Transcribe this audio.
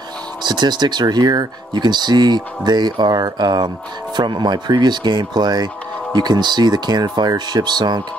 Statistics are here. You can see they are from my previous gameplay. You can see the cannon fire, ship sunk.